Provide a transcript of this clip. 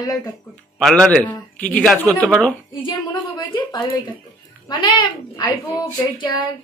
Parlour কাজ করি। পার্লারের কি কি কাজ করতে পারো? নিজের মনে বলছি পার্লার কাজ করি, মানে আইব্রো, ফেশিয়াল।